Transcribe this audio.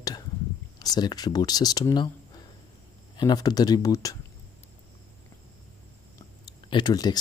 Select reboot system now, and after the reboot it will take